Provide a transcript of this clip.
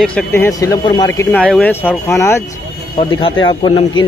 देख सकते हैं सीलमपुर मार्केट में आए हुए हैं शाहरुख खान आज, और दिखाते हैं आपको नमकीन।